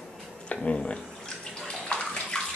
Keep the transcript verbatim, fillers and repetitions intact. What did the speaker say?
Anyway.